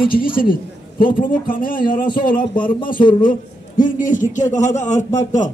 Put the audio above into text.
Geçicisiniz. Toplumun kanayan yarası olan barınma sorunu gün geçtikçe daha da artmakta.